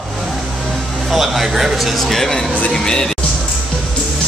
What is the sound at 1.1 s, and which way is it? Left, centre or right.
Speech, centre.